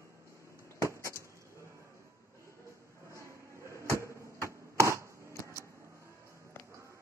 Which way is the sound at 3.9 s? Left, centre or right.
Right.